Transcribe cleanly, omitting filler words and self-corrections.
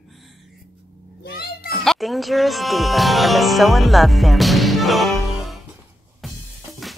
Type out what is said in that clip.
Dangerous Diva and the So in Love family.